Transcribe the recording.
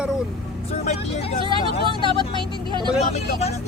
Ron. Sir, may tear gas. Sir, ano po ang dapat maintindihan ng public?